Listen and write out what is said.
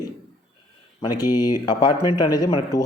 మనకి అపార్ట్మెంట్ అనేది మనకి 2.